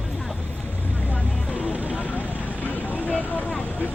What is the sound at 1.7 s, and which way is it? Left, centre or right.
Vehicle, right.